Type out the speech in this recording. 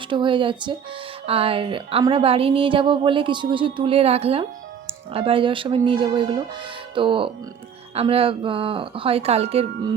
হয়ে যাচ্ছে। আর আমরা বাড়ি নিয়ে যাব বলে কিছু কিছু তুলে রাখলাম, আর বাড়ি যাওয়ার সময় নিয়ে যাবো এগুলো। তো আমরা হয় কালকের।